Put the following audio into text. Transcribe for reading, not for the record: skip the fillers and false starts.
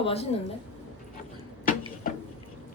맛있는데?